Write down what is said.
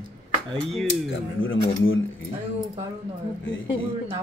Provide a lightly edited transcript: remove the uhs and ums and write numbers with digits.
아유. Cầm nó nuốt vào mồm luôn. 아유, 바로 넣어요. 물.